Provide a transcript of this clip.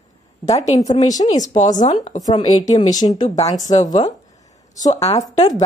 That information is passed on from ATM machine to bank server. So after